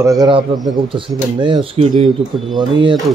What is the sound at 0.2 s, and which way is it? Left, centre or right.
Speech, right.